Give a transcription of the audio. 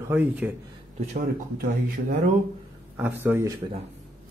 هایی که دچار کوتاهی شده رو افزایش بدم.